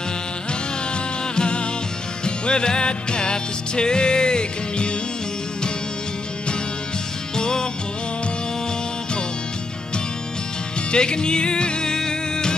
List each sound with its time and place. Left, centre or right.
1.3 s music: left
7.3 s music: left
10.9 s music: left